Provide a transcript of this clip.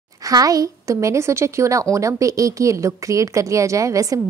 हाय, तो मैंने सोचा क्यों ना ओणम पे एक ये लुक क्रिएट कर लिया जाए। वैसे।